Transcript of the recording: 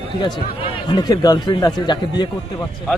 ঠিক আছে, অনেকের গার্লফ্রেন্ড আছে যাকে বিয়ে করতে পারছে।